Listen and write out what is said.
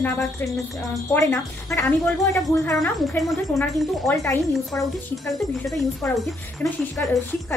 না বা করে না। বাট আমি বলবো এটা ভুল ধারণা। মুখের মধ্যে টোনার কিন্তু all time use করা উচিত, শীতকালে তো বিশেষত ইউজ করা উচিত। কেন শীতকালে